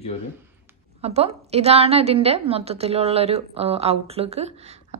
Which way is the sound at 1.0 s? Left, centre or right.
Centre.